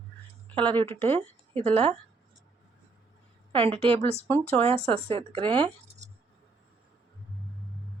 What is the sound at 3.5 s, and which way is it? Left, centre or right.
A woman's voice, right.